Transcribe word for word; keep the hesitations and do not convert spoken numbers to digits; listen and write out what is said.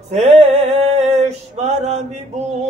சேஸ்வர விபூ.